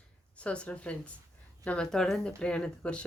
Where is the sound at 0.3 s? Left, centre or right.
Left.